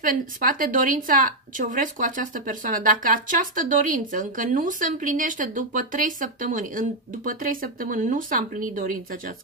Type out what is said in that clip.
În spate dorința ce o vreți cu această persoană. Dacă această dorință încă nu se împlinește după 3 săptămâni, după 3 săptămâni nu s-a împlinit dorința aceasta.